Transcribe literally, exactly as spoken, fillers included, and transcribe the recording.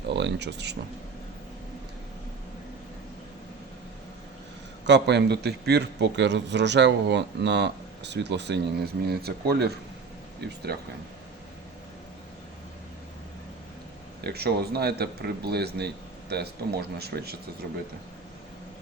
Але нічого страшного. Капаємо до тих пір, поки з рожевого на світло-синій не зміниться колір, і встряхуємо. Якщо ви знаєте приблизний тест, то можна швидше це зробити.